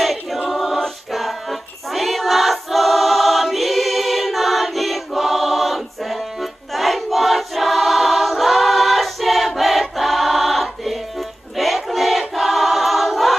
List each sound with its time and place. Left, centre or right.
0.0 s choir: centre